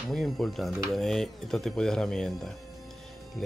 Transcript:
Muy importante tener este tipo de herramientas.